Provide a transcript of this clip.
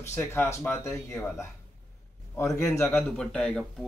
सबसे खास बात है ये वाला ऑर्गेन्जा का दुपट्टा आएगा।